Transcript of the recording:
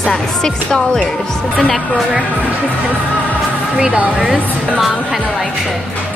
It's at $6. It's a neck roller. How much is this? $3. My mom kind of likes it.